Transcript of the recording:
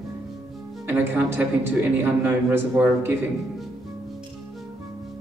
And I can't tap into any unknown reservoir of giving.